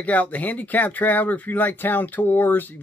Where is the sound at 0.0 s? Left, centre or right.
Left.